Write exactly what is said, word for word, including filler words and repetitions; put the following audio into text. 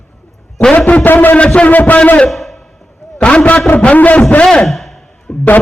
కోటి తొంభై లక్షల రూపాయలు కాంట్రాక్టర్ పనిచేస్తే.